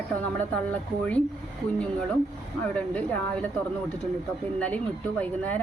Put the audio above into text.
കേട്ടോ. നമ്മുടെ തള്ളക്കോഴിയും കുഞ്ഞുങ്ങളും അവിടെ ഉണ്ട്. രാവിലെ തുറന്നു വിട്ടിട്ടുണ്ട് കേട്ടോ. അപ്പോൾ ഇന്നലെയും വിട്ടു, വൈകുന്നേരം.